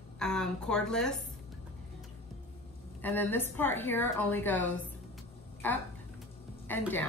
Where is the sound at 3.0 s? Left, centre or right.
Centre.